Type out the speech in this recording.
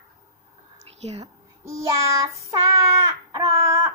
Ya. Ya, sa, ro.